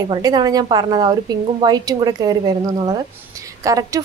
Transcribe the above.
ഇതാണ് ഞാൻ പറഞ്ഞത്, ആ ഒരു പിങ്കും വൈറ്റും കൂടെ കയറി വരുന്നു എന്നുള്ളത്. കറക്റ്റ്.